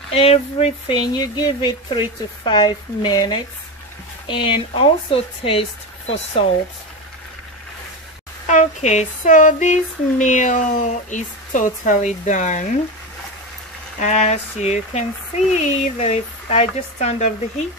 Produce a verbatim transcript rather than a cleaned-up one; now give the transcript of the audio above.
Everything, you give it three to five minutes and also taste for salt. Okay, so this meal is totally done. As you can see, the I just turned off the heat.